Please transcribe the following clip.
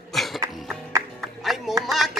Ay, mamá.